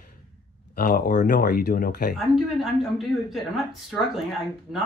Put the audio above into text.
Or no, are you doing okay? I'm doing good. I'm not struggling. I'm not.